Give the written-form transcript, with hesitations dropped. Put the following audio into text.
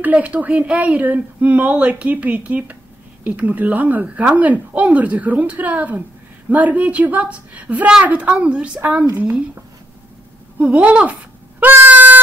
Ik leg toch geen eieren, malle kippie kip. Ik moet lange gangen onder de grond graven. Maar weet je wat? Vraag het anders aan die wolf.